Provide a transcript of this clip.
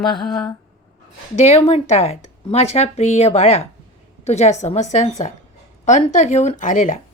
महा. देव म्हणतात, माझ्या प्रिय बाळा, तुझ्या समस्यांचा अंत घेऊन आलेला.